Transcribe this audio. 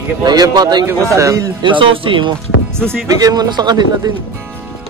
Thank you po, sir. Yung susi mo. Susi ko. Bigay mo na sa kanila din.